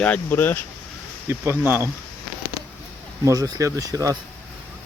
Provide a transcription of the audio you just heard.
5 береш і погнав. Може, в следующий раз.